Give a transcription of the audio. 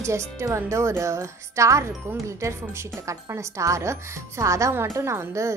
Just வந்து ஒரு star இருக்கும், கிளிட்டர் ஃபோம் ஷீட்டில் கட் பண்ண ஸ்டாரு. ஸோ அதை மட்டும் நான் வந்து